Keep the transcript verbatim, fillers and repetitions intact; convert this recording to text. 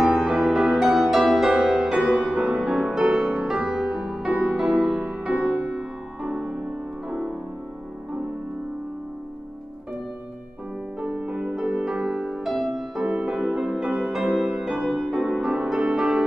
(no speech)